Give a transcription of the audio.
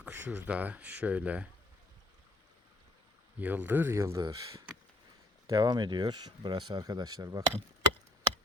Şurada şöyle yıldır yıldır devam ediyor burası arkadaşlar, bakın.